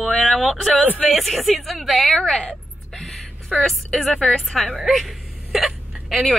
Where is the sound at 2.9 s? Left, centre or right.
Centre.